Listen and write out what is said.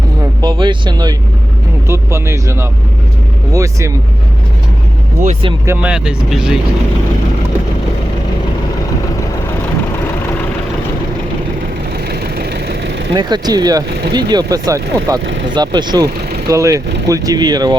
Повишеною, тут понижена. 8 км десь біжить. Не хотів я відео писати, ну так, запишу, коли культивував.